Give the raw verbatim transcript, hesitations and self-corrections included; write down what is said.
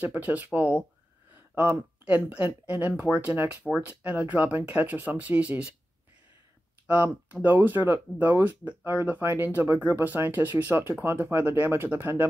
Precipitous fall um, in, in, in imports and exports and a drop in catch of some species. Um, those are the those are the findings of a group of scientists who sought to quantify the damage of the pandemic.